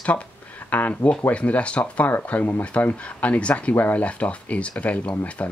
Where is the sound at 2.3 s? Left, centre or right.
Left.